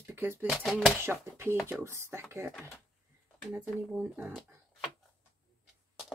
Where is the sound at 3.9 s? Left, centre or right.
Centre.